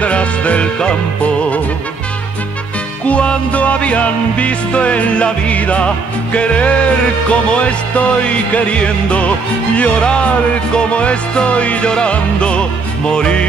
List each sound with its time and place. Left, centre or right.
0.0 s music: left
3.1 s music: left